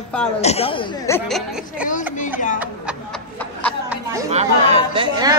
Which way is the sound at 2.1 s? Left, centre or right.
Left.